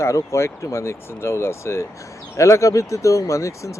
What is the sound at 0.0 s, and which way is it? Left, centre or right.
Speech, left.